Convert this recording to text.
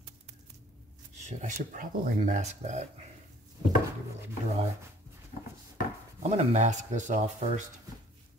Shit, I should probably mask that. Get a little dry. I'm gonna mask this off first.